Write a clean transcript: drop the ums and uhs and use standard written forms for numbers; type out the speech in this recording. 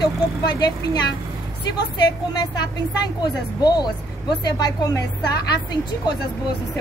Seu corpo vai definhar. Se você começar a pensar em coisas boas, você vai começar a sentir coisas boas no seu